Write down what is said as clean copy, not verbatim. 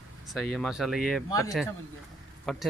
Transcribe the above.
सही है माशाल्लाह। ये पट्ठे अच्छा मिल गया। पट्ठे।